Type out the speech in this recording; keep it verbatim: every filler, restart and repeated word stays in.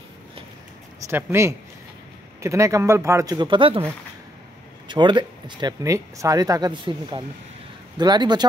Stepney कितने कंबल फाड़ चुके हो पता है तुम्हें? छोड़ दे स्टेपनी, सारी ताकत इसी निकालनी। दुलारी बचाओ।